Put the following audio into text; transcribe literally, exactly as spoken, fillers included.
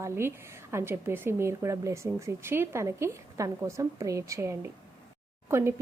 అని చెప్పేసి మీరు కూడా బ్లెస్సింగ్స్ ఇచ్చి తనకి తన కోసం ప్రే చేయండి. కొన్ని.